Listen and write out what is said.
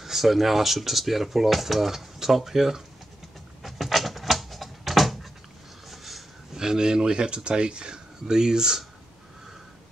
So now I should just be able to pull off the top here. And then we have to take these